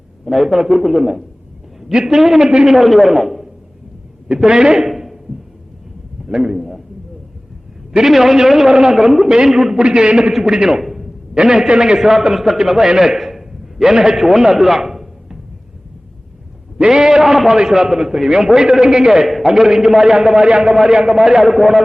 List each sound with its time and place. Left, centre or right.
0.3 s a man's voice: centre
2.0 s a man's voice: centre
2.5 s a man's voice: centre
2.7 s a man's voice: centre
4.4 s a man's voice: centre
4.9 s a sound: centre
6.2 s a man's voice: centre
7.9 s a man's voice: centre
9.7 s a man's voice: right
10.8 s a sound: centre
11.8 s a man's voice: centre
16.8 s a man's voice: centre
19.2 s a man's voice: centre